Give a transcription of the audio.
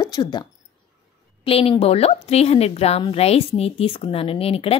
చూద్దాం. క్లీనింగ్ బౌల్లో 300 గ్రామ్ రైస్ని తీసుకున్నాను. నేను ఇక్కడ.